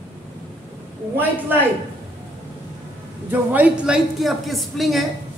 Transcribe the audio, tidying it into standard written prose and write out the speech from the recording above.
White light, जो white light की आपकी स्पेलिंग है।